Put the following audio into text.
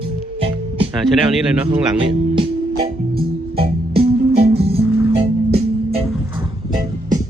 Channel นี้เลยเนาะข้างหลังนี่